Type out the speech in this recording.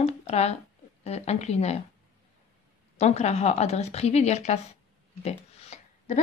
راه inclus هنايا، donc راها adresse privée ديال classe B. دابا.